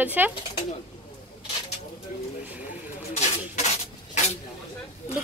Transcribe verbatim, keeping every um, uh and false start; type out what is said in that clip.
রয়েছে।